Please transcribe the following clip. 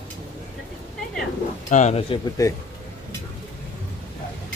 Nasi putih je? Ha, nasi putih.